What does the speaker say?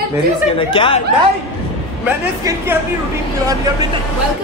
मेरी स्किन है क्या? नहीं, मैंने स्किन की अपनी रूटीन करा दिया।